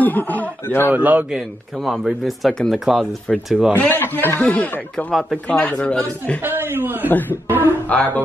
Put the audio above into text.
Yo, Logan, come on, bro. You've been stuck in the closet for too long. Come out the closet already. All right, but.